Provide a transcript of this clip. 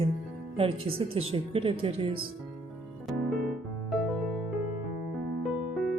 Herkese teşekkür ederiz.